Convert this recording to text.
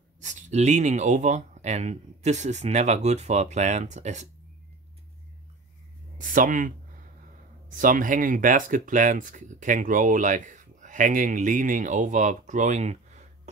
Leaning over, and this is never good for a plant, as some hanging basket plants can grow like hanging, leaning over, growing.